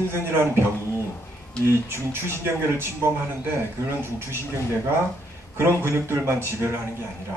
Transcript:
파킨슨이라는 병이 이 중추신경계를 침범하는데 그런 중추신경계가 그런 근육들만 지배를 하는 게 아니라.